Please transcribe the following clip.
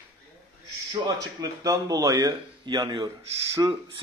Şu açıklıktan dolayı yanıyor. Şu.